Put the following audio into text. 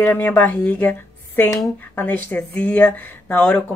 A minha barriga sem anestesia. Na hora eu